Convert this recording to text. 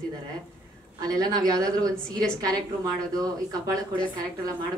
ಇದ್ದಾರೆ. ಅಲ್ಲೆಲ್ಲ ನಾವ್ ಯಾವ್ದಾದ್ರು ಒಂದು ಸೀರಿಯಸ್ ಕ್ಯಾರೆಕ್ಟರ್ ಮಾಡೋದು, ಈ ಕಪಾಳ ಹೊಡೆಯೋ ಕ್ಯಾರೆಕ್ಟರ್ ಎಲ್ಲ.